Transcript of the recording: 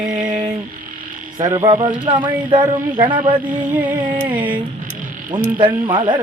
சர்வ வல்லமை தரும் கணபதியே, உந்தன் மலர்.